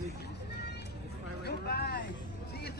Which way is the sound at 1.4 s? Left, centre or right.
Left.